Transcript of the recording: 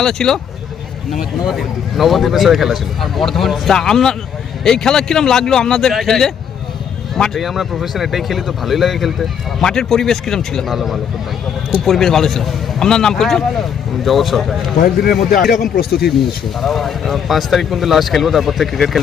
খেলা ছিল? নবদ্বীপের সাথে খেলা ছিল। তা আপনার এই খেলা কিরম লাগলো আপনাদের খেলতে? মাঠ এটাই আমরা প্রফেশন, এটাই খেলি, তো ভালোই লাগে খেলতে। মাঠের পরিবেশ কিরম ছিল? ভালো ভালো, খুব ভালো। খুব পরিবেশ ভালো ছিল। আপনার নাম করছে? জগৎ সরকার। কয়েকদিনের মধ্যে এরকম প্রস্তুতি নিয়েছো? 5 তারিখ পর্যন্ত লাস্ট খেলবো, তারপর থেকে ক্রিকেট।